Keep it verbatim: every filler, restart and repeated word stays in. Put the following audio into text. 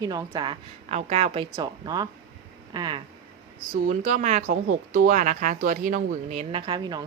พี่น้องจ๋าเอาเก้าไปเจาะเนาะ อ่า ศูนย์ก็มาของหกตัวนะคะ ตัวที่น้องหวึงเน้นนะคะ พี่น้อง